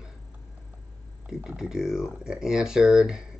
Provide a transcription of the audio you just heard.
Answered.